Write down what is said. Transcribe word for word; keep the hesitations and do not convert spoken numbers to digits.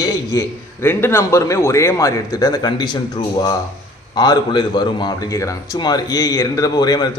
ஏ ரெண்டு நம்பருமே ஒரே மாதிரி எடுத்துகிட்டு அந்த கண்டிஷன் ட்ரூவா, ஆறுக்குள்ளே இது வருமா அப்படின்னு கேட்குறாங்க. சும்மா ஏ ஏ ரெண்டு நம்பர் ஒரே மாதிரி.